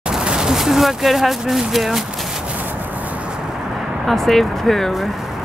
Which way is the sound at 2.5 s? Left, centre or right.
Right.